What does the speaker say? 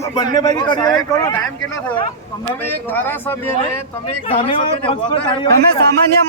બંને બાજુ કાર્યવાહી કરો. ટાઈમ કેટલો થયો? તમે એક ધારાસભ્યને તમે સામાન્ય.